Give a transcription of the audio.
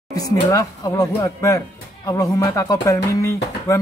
Bismillah, Allahu Akbar. Allahumma taqabbal minni wa.